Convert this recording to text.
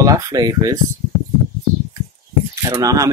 Our flavors. I don't know how